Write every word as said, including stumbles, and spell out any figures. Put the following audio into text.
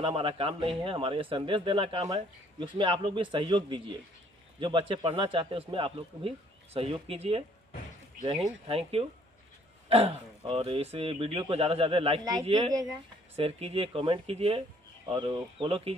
हमारा काम नहीं है, हमारा ये संदेश देना काम है कि उसमें आप लोग भी सहयोग दीजिए। जो बच्चे पढ़ना चाहते हैं उसमें आप लोग भी सहयोग कीजिए। जय हिंद, thank you. और इस वीडियो को ज़्यादा से ज़्यादा लाइक लाइक कीजिए, कीजिएगा, शेयर कीजिए, कमेंट कीजिए और फॉलो कीजिए।